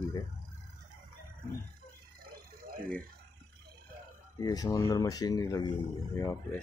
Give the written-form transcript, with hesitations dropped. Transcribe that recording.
है। ये समंदर मशीन लगी हुई है यहाँ पे।